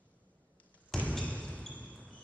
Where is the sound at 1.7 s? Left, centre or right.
Left.